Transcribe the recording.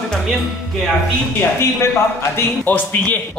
También que a ti y a ti, Pepa, a ti, os pillé.